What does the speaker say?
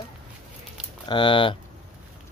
À.